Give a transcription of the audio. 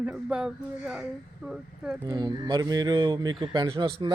బాబు రాకపోతారు. మరి మీకు పెన్షన్ వస్తుందా?